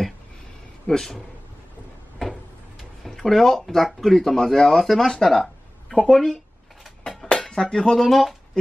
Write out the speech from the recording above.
よし。これをざっくりと混ぜ合わせましたら、ここに先ほどの